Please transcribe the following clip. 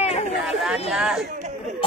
ராஜா.